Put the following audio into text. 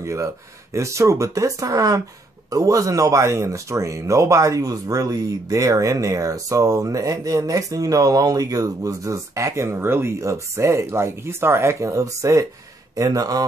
It up. It's true, but this time it wasn't nobody in the stream. Nobody was really there in there. So and then next thing you know, Lonely was just acting really upset. Like, he started acting upset in the